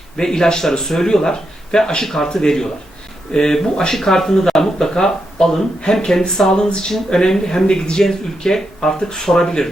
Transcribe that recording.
Ve ilaçları söylüyorlar ve aşı kartı veriyorlar. Bu aşı kartını da mutlaka alın. Hem kendi sağlığınız için önemli hem de gideceğiniz ülke artık sorabilir.